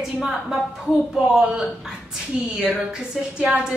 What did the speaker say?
Mae pobl a tir, y cysylltiadau.